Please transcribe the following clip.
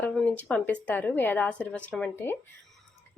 నుంచి పంపిస్తారు వేద ఆశీర్వచనం అంటే.